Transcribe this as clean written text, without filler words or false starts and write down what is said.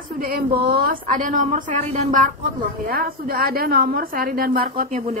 Sudah emboss, ada nomor seri dan barcode loh ya. Sudah ada nomor seri dan barcode-nya Bunda.